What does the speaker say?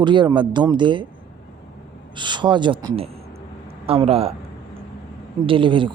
Courier মাধ্যম দিয়ে সযত্নে আমরা ডেলিভারি।